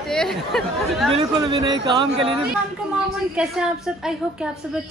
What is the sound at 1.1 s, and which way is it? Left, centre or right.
Speech, centre.